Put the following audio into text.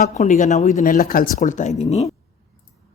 ಹಾಕ್ಕೊಂಡು ಈಗ ನಾವು ಇದನ್ನೆಲ್ಲ ಕಲಿಸ್ಕೊಳ್ತಾ ಇದ್ದೀನಿ.